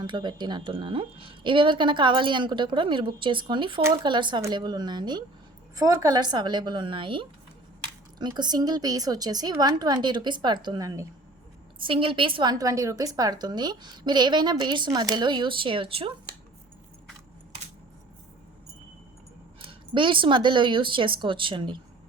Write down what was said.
దాంట్లో పెట్టినట్టున్నాను. ఇవి ఎవరికైనా కావాలి అనుకుంటే కూడా మీరు బుక్ చేసుకోండి. 4 కలర్స్ అవైలబుల్ ఉన్నాయండి. 4 కలర్స్ అవైలబుల్ ఉన్నాయి. మీకు సింగిల్ పీస్ వచ్చేసి 120 రూపీస్ పడుతుందండి. Single piece 120 rupees పడుతుంది. మీరు ఏవైనా బీడ్స్ మధ్యలో యూస్ చేయొచ్చు. బీడ్స్ మధ్యలో యూస్ చేసుకోవచ్చండి.